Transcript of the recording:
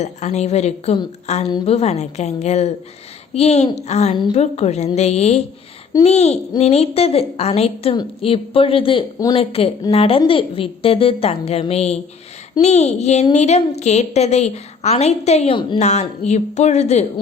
அனைவருக்கும் அன்பு வணக்கங்கள். ஏன் அன்பு குழந்தையே, நீ நினைத்தது அனைத்தும் இப்பொழுது உனக்கு நடந்து விட்டது தங்கமே. நீ என்னிடம் கேட்டதை அனைத்தையும் நான் இப்பொழுது.